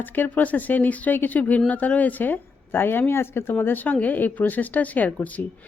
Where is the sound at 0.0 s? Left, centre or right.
Left.